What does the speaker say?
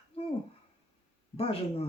Ну, бажано.